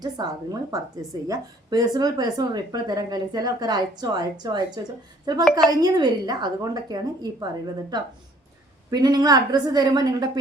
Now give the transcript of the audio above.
സാധനങ്ങൾ പർച്ചേസ് ചെയ്യുക. Personal reply തരാൻ കഴിയില്ല. ചില ആൾക്കാർ അയച്ചോ അയച്ചോ അയച്ചോ അയച്ചോ, ചിലപ്പോൾ അത് കഴിഞ്ഞെന്ന് വരില്ല. അതുകൊണ്ടൊക്കെയാണ് ഈ പറയുന്നത് കേട്ടോ. പിന്നെ നിങ്ങൾ അഡ്രസ്സ് തരുമ്പോൾ നിങ്ങളുടെ